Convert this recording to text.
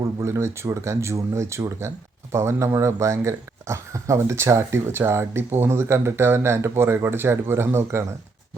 ബുൾബുളിന് വെച്ച് കൊടുക്കാൻ, ജൂണിന് വെച്ച് കൊടുക്കാൻ. അപ്പോൾ അവൻ നമ്മുടെ ഭയങ്കര അവന്റെ ചാടി പോകുന്നത് കണ്ടിട്ട് അവൻ അതിന്റെ പുറകെ കൂടെ ചാടി പോരാൻ നോക്കുകയാണ്.